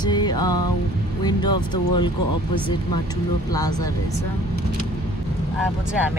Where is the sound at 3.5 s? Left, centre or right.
Centre.